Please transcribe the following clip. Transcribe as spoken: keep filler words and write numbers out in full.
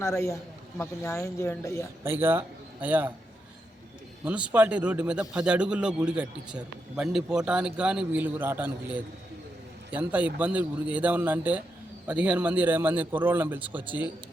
అయ్యా, మాకు న్యాయం చేయండి అయ్యా. పైగా అయ్యా, మున్సిపాలిటీ రోడ్డు మీద పది అడుగుల్లో గుడి కట్టించారు. బండి పోవటానికి కానీ వీలు రావటానికి లేదు. ఎంత ఇబ్బంది గురి ఏదన్నా అంటే పదిహేను మంది ఇరవై మంది కుర్రోళ్ళని పిలుచుకొచ్చి.